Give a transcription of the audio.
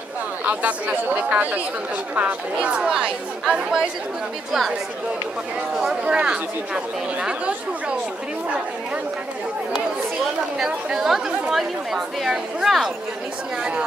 Au dat la judecată Sfântul Pavel. It's white. Otherwise it could be black or brown. În Atena If you go to Rome, și primul atenian care a devenit you see that a lot of monuments, they are brown. Dionisie.